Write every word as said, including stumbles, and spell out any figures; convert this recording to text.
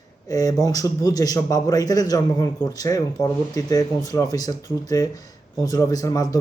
বংশোদ্ভূত যেসব বাবুরা ইতালিতে জন্মগ্রহণ করছে এবং পরবর্তীতে কনসুলার অফিসের থ্রুতে, কনসুলার অফিসের মাধ্যমে।